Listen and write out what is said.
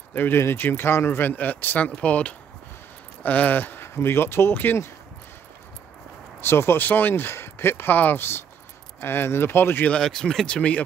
They were doing a Gymkhana event at Santa Pod, and we got talking. So I've got a signed pit pass and an apology letter because I'm meant to meet up.